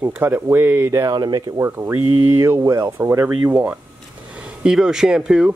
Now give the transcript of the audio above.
Can cut it way down and make it work real well for whatever you want. EvoShampoo.